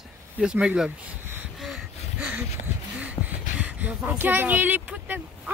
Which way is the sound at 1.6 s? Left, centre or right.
Centre.